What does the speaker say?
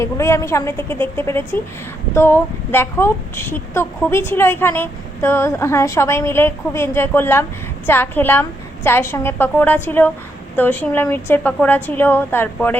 সেগুলোই আমি সামনে থেকে দেখতে পেরেছি। তো দেখো শীত তো খুবই ছিল এখানে, তো হ্যাঁ সবাই মিলে খুবই এনজয় করলাম, চা খেলাম, চায়ের সঙ্গে পকোড়া ছিল, তো শিমলা মির্চের পকোড়া ছিল, তারপরে।